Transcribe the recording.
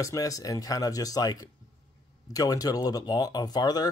Christmas and kind of just like go into it a little bit farther.